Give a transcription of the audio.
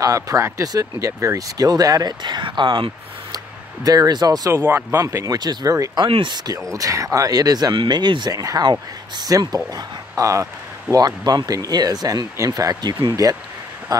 Practice it and get very skilled at it. There is also lock bumping, which is very unskilled. It is amazing how simple lock bumping is, and in fact, you can get